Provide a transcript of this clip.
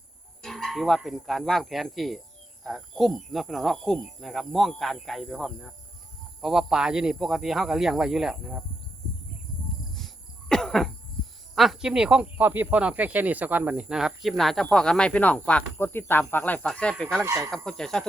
ถือว่าเป็นการวางแผนที่ คุ้มเนาะพี่น้องเนาะคุ้มนะครับมองการไกลไปพร้อมนะครับ เพราะว่าปลาอยู่นี่ปกติเขาก็เลี้ยงไว้อยู่แล้วนะครับ อ่ะคลิปนี้ของพ่อพี่พ่อน้องเพียงแค่นี้สก่อนบัดนี้นะครับคลิปหน้าจะพ้อกันใหม่พี่น้องฝากกดติดตามฝากไลค์ฝากแชร์เป็นกำลังใจกับคนใจชา